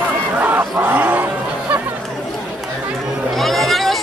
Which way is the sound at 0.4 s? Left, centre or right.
Right.